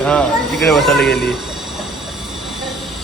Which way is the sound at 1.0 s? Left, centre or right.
Left.